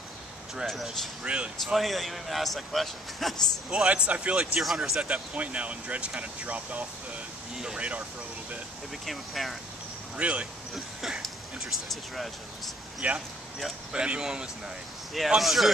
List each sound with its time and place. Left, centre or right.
1.2 s speech: right
1.7 s a man's voice: centre
3.7 s speech: right
4.7 s speech: centre
5.0 s speech: right
7.5 s speech: centre
9.0 s a man's voice: centre
10.1 s speech: right
10.7 s a sound: centre
11.2 s speech: centre
13.0 s speech: right
15.1 s a man's voice: centre